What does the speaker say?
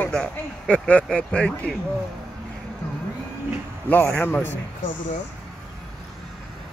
Now. Thank you. Lord have mercy. Covered up.